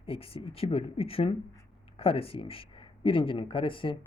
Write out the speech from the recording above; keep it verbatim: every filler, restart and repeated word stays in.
eksi iki bölü üçün karesiymiş. Birincinin karesi.